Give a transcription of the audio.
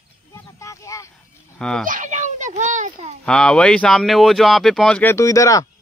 हाँ हाँ वही सामने वो जो वहाँ पे पहुंच गए, तू इधर आ।